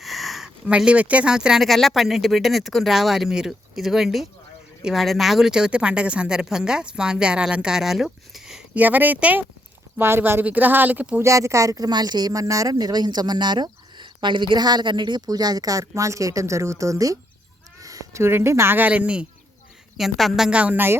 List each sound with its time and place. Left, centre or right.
0.0 s a sound: centre
0.8 s speech: centre
1.6 s speech: centre
8.7 s speech: right
10.4 s speech: right
11.2 s speech: right
11.9 s speech: right
17.7 s a sound: right
18.2 s speech: right
18.9 s speech: centre
20.0 s speech: centre
20.6 s speech: right